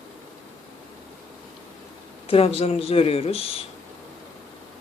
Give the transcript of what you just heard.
Trabzanımızı örüyoruz.